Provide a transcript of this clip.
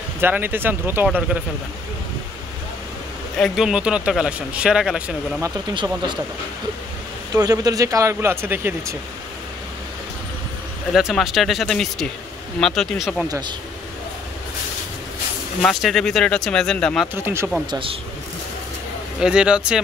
যারা নিতে চান দ্রুত অর্ডার করে ফেলবেন। একদম নতুনত্ব কালেকশন, সেরা কালেকশন এগুলো, মাত্র 350 টাকা। তো এটার ভিতরে যে কালারগুলো আছে দেখিয়ে দিচ্ছি। এটা হচ্ছে মাস্টার্ডের সাথে মিষ্টি, মাত্র 350। মাস্টার্ডের ভিতরে এটা হচ্ছে ম্যাজেন্ডা, মাত্র 350। এই যে এটা হচ্ছে।